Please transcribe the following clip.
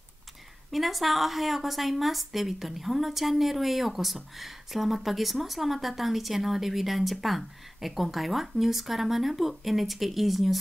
皆さんおはようございます。デビと日本のチャンネルへようこそ。Selamat pagi semua, selamat datang di channel Dewi dan Jepang. 今回はニュースから学ぶ NHK Easy News.